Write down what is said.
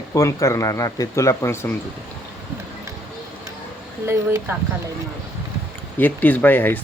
कोण करणार ना, ते तुला पण समजू दे. लय वैताग आलाय मला. एकटीच बाई आहेस.